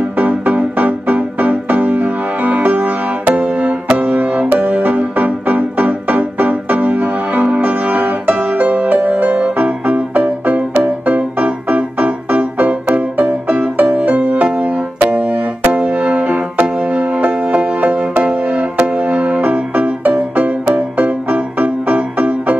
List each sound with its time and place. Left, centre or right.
0.2 s music: right